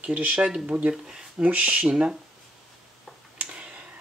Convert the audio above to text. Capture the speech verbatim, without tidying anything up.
Решать будет мужчина.